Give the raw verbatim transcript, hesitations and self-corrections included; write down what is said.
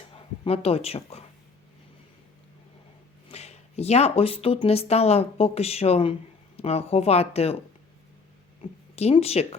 Моточок. Я ось тут не стала поки що ховати кінчик.